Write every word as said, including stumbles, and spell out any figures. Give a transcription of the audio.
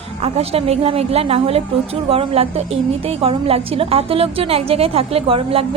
আকাশটা মেঘলা মেঘলা, না হলে প্রচুর গরম লাগতো। এমনিতেই গরম লাগছিল, এত লোকজন এক জায়গায় থাকলে গরম লাগবে।